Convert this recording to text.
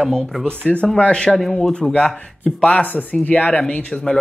Mão para você. Você não vai achar nenhum outro lugar que passa assim diariamente as melhores.